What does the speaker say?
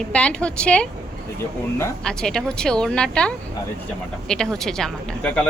Pant হচ্ছে এই যে ওড়না। আচ্ছা, এটা হচ্ছে ওড়নাটা। আর এই যে জামাটা। এটা হচ্ছে জামাটা। দুটা কালার।